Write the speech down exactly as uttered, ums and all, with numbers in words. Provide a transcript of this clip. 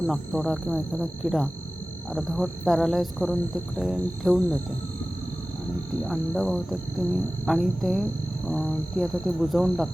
नाकतोडा किंवा एखादा किडा अर्धवट पॅरालाइज करून तिकडे ठेवून देते आणि ती अंडं बहुतेक तिने आणि ते ती आता ती बुजवून टाकते.